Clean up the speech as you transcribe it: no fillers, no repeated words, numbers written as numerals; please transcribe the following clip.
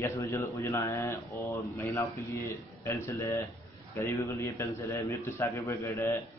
Gas योजना है और महिलाओं के लिए पेंसिल है, गरीबों के लिए पेंसिल है, मृत्यु सर्टिफिकेट है।